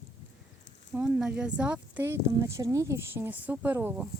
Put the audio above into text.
Он нав'язав Тейтум на Чернігівщині суперово.